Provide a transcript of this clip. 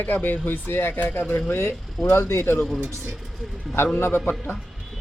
একা বের হয়েছে, একা একা বের হয়ে উড়াল দিয়ে এটার উপর উঠছে। দারুণ না ব্যাপারটা?